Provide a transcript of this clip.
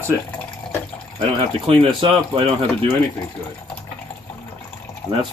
That's it. I don't have to clean this up. I don't have to do anything to it. And that's